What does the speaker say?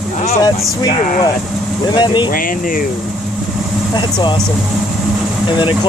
Is that sweet or what? Isn't that neat? Brand new. That's awesome. And then it